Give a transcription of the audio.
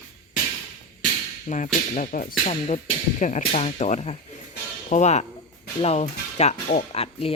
มาปุ๊บเราก็ซ่อมรถเครื่องอัดฟางต่อนะคะ เพราะว่า เราจะออกอัดเรีย